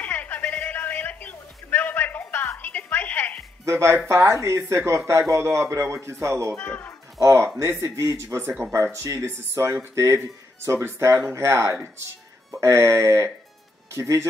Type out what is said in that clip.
Hair, cabeleireira Leila que lute, que o meu vai bombar. Rica de my hair. Você vai falir se você cortar igual do Abrão aqui, sua louca. Ó, nesse vídeo você compartilha esse sonho que teve sobre estar num reality. Que vídeo